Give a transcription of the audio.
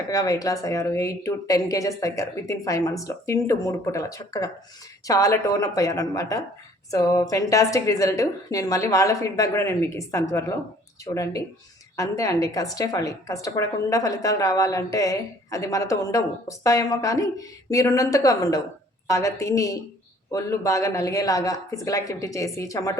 చక్కగా weight loss అయ్యారు. 8 to 10 kgs తగ్గారు within 5 మంత్స్లో. తింటూ 3 పూటల చక్కగా చాలా tone up అయ్యారనమాట. So fantastic result. నేను మళ్ళీ వాళ్ళ ఫీడ్బ్యాక్ కూడా నేను మీకు ఇస్తాను త్వరలో, చూడండి. అంతే అండి, కష్టే ఫలి. కష్టపడకుండా ఫలితాలు రావాలంటే అది మనతో ఉండవు. వస్తాయేమో కానీ మీరున్నంతకు అవి ఉండవు. బాగా తిని ఒళ్ళు బాగా నలిగేలాగా ఫిజికల్ యాక్టివిటీ చేసి చెమట.